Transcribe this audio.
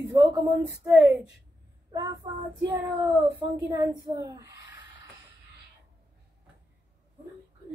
Welcome on stage, Rafa Tiero, funky dancer.